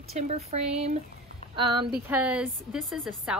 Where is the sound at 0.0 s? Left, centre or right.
Right.